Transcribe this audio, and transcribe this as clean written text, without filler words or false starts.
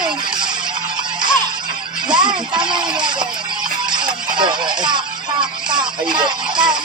Yan, tama na yan. Pa, pa, pa, pa, pa, pa.